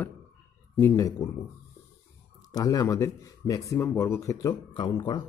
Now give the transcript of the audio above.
নির্ণয় করব, তাহলে আমাদের ম্যাক্সিমাম বর্গক্ষেত্র কাউন্ট করা।